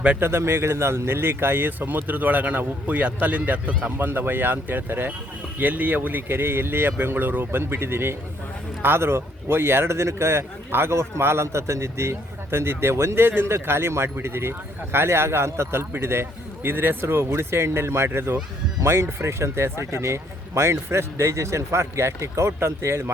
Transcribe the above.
ಬೆಟ್ಟದ ಮೇಗಳಿನ ನೆಲ್ಲಿಕಾಯಿ, ಸಮುದ್ರದೊಳಗಣ ಉಪ್ಪು ಎತ್ತಲಿಂದ ಎತ್ತ ಸಂಬಂಧವಯ್ಯ ಅಂತ ಹೇಳ್ತಾರೆ. ಎಲ್ಲಿಯ ಹುಲಿಕೆರೆ, ಎಲ್ಲಿಯ ಬೆಂಗಳೂರು ಬಂದುಬಿಟ್ಟಿದ್ದೀನಿ. ಆದರೂ 2 ದಿನಕ್ಕೆ ಆಗುವಷ್ಟು ಮಾಲ್ ಅಂತ ತಂದಿದ್ದೆ, ಒಂದೇ ದಿನದ ಖಾಲಿ ಮಾಡಿಬಿಟ್ಟಿದ್ದೀರಿ. ಖಾಲಿ ಆಗ ಅಂತ ತಲುಪಿಬಿಟ್ಟಿದೆ. ಇದ್ರ ಹೆಸರು ಹುಣಸೆ ಹಣ್ಣಲ್ಲಿ ಮಾಡಿರೋದು ಮೈಂಡ್ ಫ್ರೆಶ್ ಅಂತ ಹೆಸರಿಟ್ಟಿನಿ. Mind fresh, digestion fast, gastric out ಅಂತ ಹೇಳಿ.